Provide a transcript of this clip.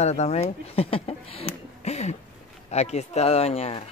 También. Aquí está doña.